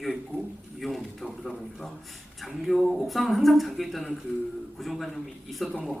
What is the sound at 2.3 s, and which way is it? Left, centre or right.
A man's voice, centre.